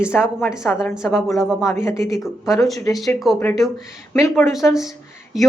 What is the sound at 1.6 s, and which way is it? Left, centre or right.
Speech, centre.